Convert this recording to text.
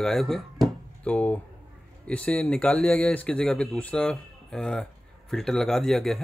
लगाए हुए, तो इसे निकाल लिया गया, इसकी जगह पे दूसरा फ़िल्टर लगा दिया गया है।